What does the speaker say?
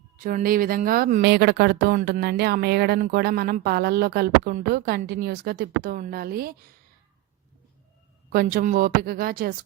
చూడండి, ఈ విధంగా మేగడ కడుతూ ఉంటుందండి. ఆ మేగడను కూడా మనం పాలల్లో కలుపుకుంటూ కంటిన్యూస్గా తిప్పుతూ ఉండాలి. కొంచెం ఓపికగా.